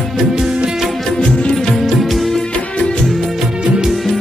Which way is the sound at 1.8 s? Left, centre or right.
Centre.